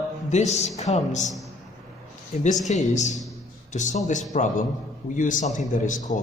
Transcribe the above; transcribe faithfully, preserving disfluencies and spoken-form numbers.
This comes, in this case, to solve this problem, we use something that is called.